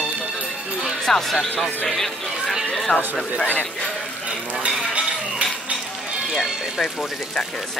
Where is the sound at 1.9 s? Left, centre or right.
Centre.